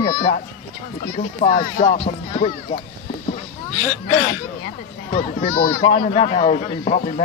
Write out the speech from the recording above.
Attached, which you can fire sharpened twigs at people. Of course, it's been more refined than that. Arrow's been properly.